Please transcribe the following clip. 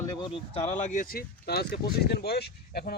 লেবুর চারা লাগিয়েছি, তার আজকে 25 দিন বয়স। এখন।